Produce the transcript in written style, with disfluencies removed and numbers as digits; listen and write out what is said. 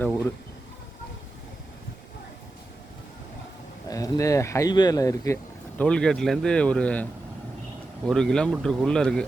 ஊர். வந்து ஹைவேல இருக்குது. டோல்கேட்லேருந்து ஒரு கிலோமீட்டருக்குள்ளே இருக்குது.